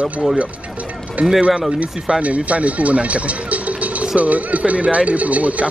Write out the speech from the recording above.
Gbuo ụlọ Nnewi anọghị n'isi ife a na-eme, ife a na-ekwu bụ na nkịtị. So ife niile anyị na-epromote.